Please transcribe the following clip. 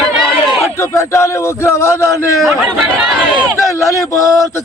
అట్టు పెట్టాలి ఉగ్రవాదాన్ని. వర్ధిల్లాలి భారత.